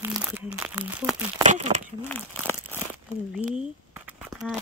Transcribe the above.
그대로 보이고 좀 찢어졌지만 그래도 위, 아래.